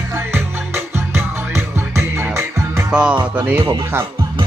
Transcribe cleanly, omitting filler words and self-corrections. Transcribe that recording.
นะครับก็ตอนนี้ผมขับ